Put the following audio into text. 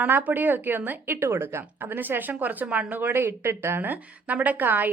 ചാണാപ്പൊടിയോ ഒക്കെ ഒന്ന് ഇട്ട് കൊടുക്കാം. അതിനുശേഷം കുറച്ച് മണ്ണുകൂടെ ഇട്ടിട്ടാണ് നമ്മുടെ കായ.